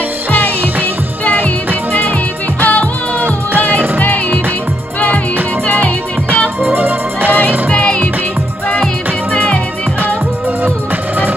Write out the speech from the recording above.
Baby, baby, baby, oh, like baby, baby, baby, no, like baby, baby, baby, oh.